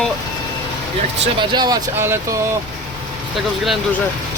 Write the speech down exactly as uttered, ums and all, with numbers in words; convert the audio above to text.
Jak trzeba działać, ale to z tego względu, że